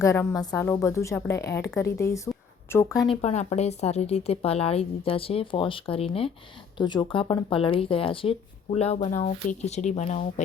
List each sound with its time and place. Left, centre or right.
0.0 s a woman's voice: centre
2.3 s a sound: centre
3.1 s speech: left